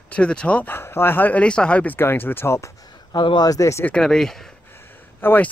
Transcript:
To the top. I hope, at least I hope it's going to the top. Otherwise this is going to be a waste.